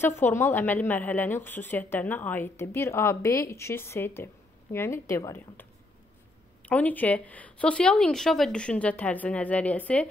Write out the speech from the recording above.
Formal əməli mərhələnin xüsusiyyətlərinə aiddir. 1A, B, 2 C, D. Yəni D variantı. 12. Sosial inkişaf və düşüncə tərzi nəzəriyyəsi.